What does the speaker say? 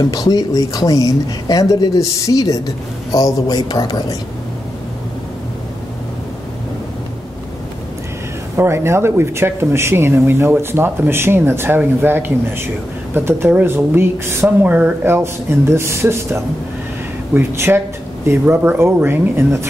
Completely clean and that it is seated all the way properly. All right, now that we've checked the machine and we know it's not the machine that's having a vacuum issue, but that there is a leak somewhere else in this system, we've checked the rubber O-ring in the